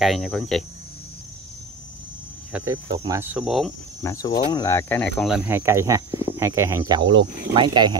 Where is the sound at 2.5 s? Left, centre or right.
Centre.